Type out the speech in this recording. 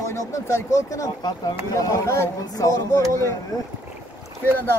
اینا بدم سر کار کنم. فقط کار بار. فعلا در.